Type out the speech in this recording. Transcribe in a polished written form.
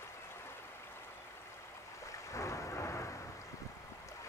(no speech)